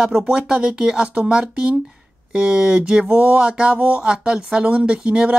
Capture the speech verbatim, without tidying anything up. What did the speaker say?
La propuesta de que Aston Martin eh, llevó a cabo hasta el Salón de Ginebra.